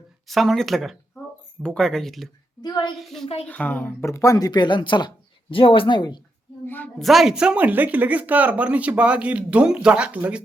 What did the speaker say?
सामान घेतलं का? हो. बुक काय काय घेतलं? दिवाळी घेतली आणि काय घेतली? हा बरं, पाणी प्यायला आणि चला, जेवायच नाही बाई. जायचं म्हणलं की लगेच कारभारणीची बाग येईल, धूम धडाक लगेच.